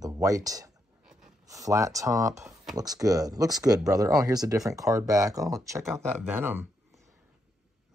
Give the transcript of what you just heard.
The white flat top. Looks good. Looks good, brother. Oh, here's a different card back. Oh, check out that Venom.